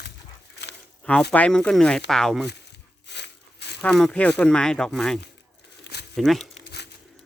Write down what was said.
เห่าไปมันก็เหนื่อยเปล่ามึง ข้ามาเพี้ยวต้นไม้ดอกไม้ เห็นไหม